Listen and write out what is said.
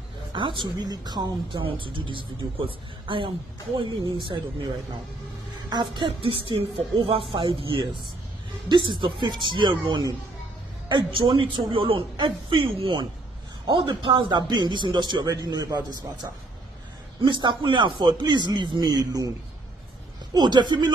I had to really calm down to do this video because I am boiling inside of me right now. I've kept this thing for over 5 years. This is the fifth year running. Ẹ jọ̀ọ́, nítorí Ọlọ́run, everyone, all the pals that be in this industry already know about this matter. Mr. Kunle Afod, please leave me alone. Oh, dẹ̀ fi mí.